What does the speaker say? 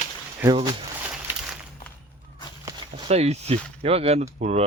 हे बघ, असा विषय. हे बघ, गणच.